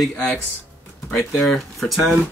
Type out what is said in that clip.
Big X right there for 10.